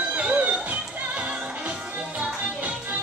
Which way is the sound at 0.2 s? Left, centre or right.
Right.